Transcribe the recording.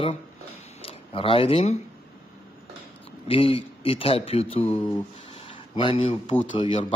Riding. It help you to when you put your